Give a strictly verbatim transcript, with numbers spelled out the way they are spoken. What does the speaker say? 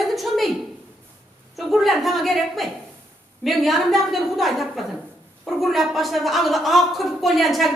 Şo meý. Şo gürlän saňa gerekmi? Meň ýanymdakydan Hudaý saklasyn. Bir gürläp başlasa agzy ak köpük bolýança.